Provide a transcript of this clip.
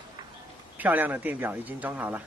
漂亮的电表已经装好了。